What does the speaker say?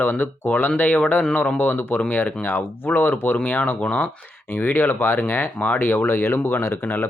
வந்து குழந்தைய விட இன்னும் ரொம்ப வந்து பொறுமையாக இருக்குங்க. அவ்வளோ ஒரு பொறுமையான குணம். நீங்கள் வீடியோவில் பாருங்கள், மாடு எவ்வளோ எலும்பு கணம் இருக்குது, நல்லா.